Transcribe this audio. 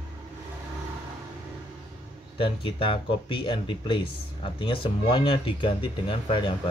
Dan kita copy and replace, artinya semuanya diganti dengan file yang baru.